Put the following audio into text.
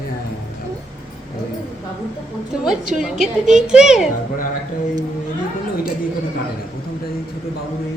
তোমার চুল কেটে দিয়েছে। তারপরে আর একটা এগিয়ে করলে ওইটা দিয়ে কোনো কাটে না। প্রথমটা এই ছোটো বাবুর।